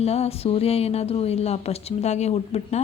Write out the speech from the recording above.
ಇಲ್ಲ ಸೂರ್ಯ ಏನಾದರೂ ಇಲ್ಲ ಪಶ್ಚಿಮದಾಗೆ ಹುಟ್ಬಿಟ್ನಾ?